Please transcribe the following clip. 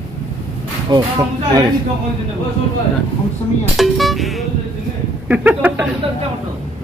Oh, معلش. 500.